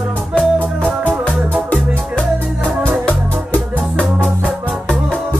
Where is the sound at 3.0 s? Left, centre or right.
Left.